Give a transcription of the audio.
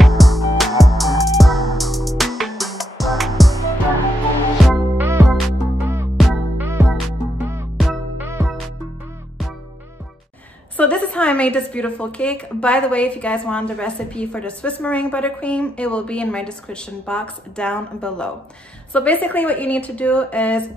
So this is how I made this beautiful cake. By the way, if you guys want the recipe for the Swiss meringue buttercream, it will be in my description box down below. So basically what you need to do is